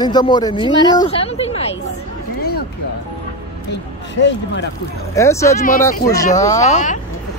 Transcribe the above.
Tem da moreninha. De maracujá não tem mais. Tem aqui, ó. Tem 6 de maracujá. Essa é de maracujá.